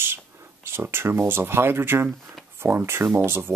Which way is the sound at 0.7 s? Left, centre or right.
Right.